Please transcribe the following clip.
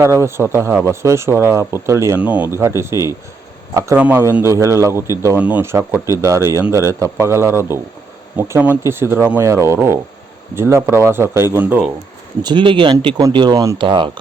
ಸರ್ಕಾರವೇ ಸ್ವತಃ ಬಸವೇಶ್ವರ ಪುತ್ಥಳಿಯನ್ನು ಉದ್ಘಾಟಿಸಿ ಅಕ್ರಮವೆಂದು ಹೇಳಲಾಗುತ್ತಿದ್ದವನ್ನು ಶಾಕ್ ಕೊಟ್ಟಿದ್ದಾರೆ ಎಂದರೆ ತಪ್ಪಾಗಲಾರದು. ಮುಖ್ಯಮಂತ್ರಿ ಸಿದ್ದರಾಮಯ್ಯರವರು ಜಿಲ್ಲಾ ಪ್ರವಾಸ ಕೈಗೊಂಡು ಜಿಲ್ಲೆಗೆ ಅಂಟಿಕೊಂಡಿರುವಂತಹ.